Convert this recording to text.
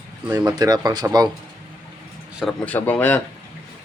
May matira pang sabaw. Sarap magsabaw ngayon.